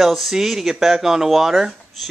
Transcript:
TLC to get back on the water. She